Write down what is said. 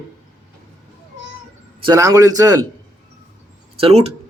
चल आंघोळीला चल, चल उठ.